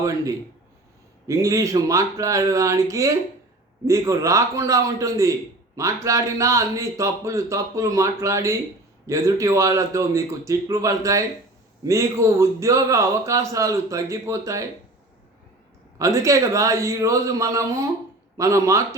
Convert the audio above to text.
రావండి. ఇంగ్లీషు మాట్లాడడానికి మీకు రాకుండా ఉంటుంది. మాట్లాడినా అన్ని తప్పులు తప్పులు మాట్లాడి ఎదుటి వాళ్ళతో మీకు తిట్లు పడతాయి, మీకు ఉద్యోగ అవకాశాలు తగ్గిపోతాయి. అందుకే కదా ఈరోజు మనము మన మాతృ.